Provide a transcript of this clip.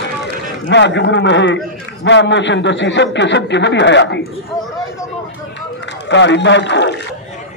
واہ جگنو مہے، واہ محسن دستی، صدقے صدقے، وݙی حیاتی۔ تاڑی، بہت خوب۔